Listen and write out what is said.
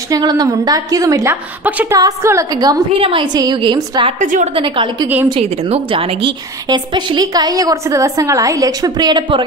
പ്രശ്നങ്ങളൊന്നും ഉണ്ടാക്കിയതുമില്ല. പക്ഷെ ടാസ്കുകളൊക്കെ ഗംഭീരമായി ചെയ്യുകയും സ്ട്രാറ്റജിയോടെ തന്നെ കളിക്കുകയും ചെയ്തിരുന്നു ജാനകി. എസ്പെഷ്യലി കഴിഞ്ഞ കുറച്ച് ദിവസങ്ങളായി ലക്ഷ്മിപ്രിയയുടെ പുറകെ